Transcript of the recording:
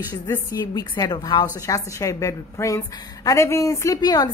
She's this week's head of house, so she has to share a bed with Prince, and they've been sleeping on the